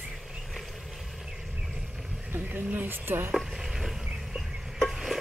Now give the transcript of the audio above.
And then I start.